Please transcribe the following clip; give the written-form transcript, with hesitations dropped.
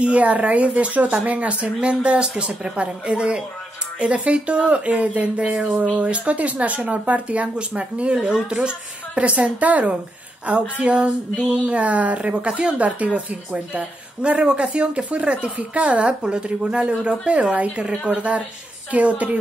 E a raíz deso tamén as emendas que se preparen. E de feito, dende o Scottish National Party, Angus MacNeil e outros presentaron a opción dunha revocación do artigo 50. Unha revocación que foi ratificada polo Tribunal Europeo. Hai que recordar que o